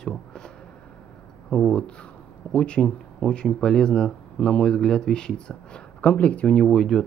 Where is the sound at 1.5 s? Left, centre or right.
Centre.